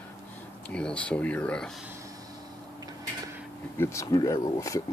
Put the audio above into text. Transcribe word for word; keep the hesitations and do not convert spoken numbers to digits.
You know, so your, uh, your good screwdriver will fit.